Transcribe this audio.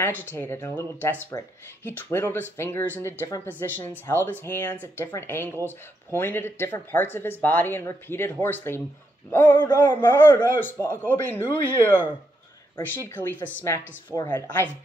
Agitated and a little desperate. He twiddled his fingers into different positions, held his hands at different angles, pointed at different parts of his body, and repeated hoarsely, "Murder, murder, Spockleby New Year!" Rashid Khalifa smacked his forehead. "I've